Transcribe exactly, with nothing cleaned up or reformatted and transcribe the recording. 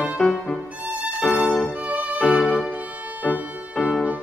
(no speech)